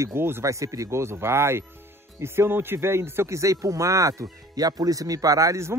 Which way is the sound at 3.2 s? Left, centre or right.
Right.